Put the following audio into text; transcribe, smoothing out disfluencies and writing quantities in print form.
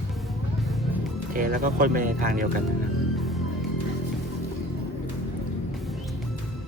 เทแล้วก็คนไปในทางเดียวกันนะครับ